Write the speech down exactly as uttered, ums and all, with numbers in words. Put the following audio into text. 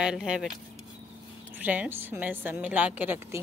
है फ्रेंड्स, मैं सब मिला के रखती हूँ।